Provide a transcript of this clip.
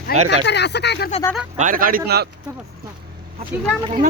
बाहेर काढ. असं काय करता दादा? बाहेर काढीत ना.